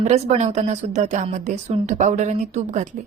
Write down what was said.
आमरस बनवताना सुद्धा त्यामध्ये सुंठ पावडर आणि तूप घातले.